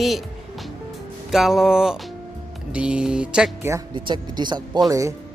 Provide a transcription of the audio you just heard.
Kalau dicek ya, dicek di Satpole.